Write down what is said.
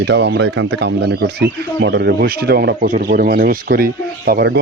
এটাও আমরা এখান থেকে আমদানি করছি। মটরের ভুসিটাও আমরা প্রচুর পরিমাণে ইউজ করি। তারপরে।